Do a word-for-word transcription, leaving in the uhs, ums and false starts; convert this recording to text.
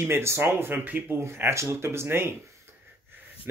He made a song with him, people actually looked up his name.